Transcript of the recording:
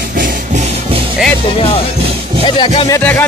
Este, mira. Este de acá, mira, este de acá.